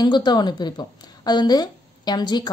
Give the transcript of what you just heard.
செங்குத்தாக ஒன்று பிரிப்போம். அது வந்து mg.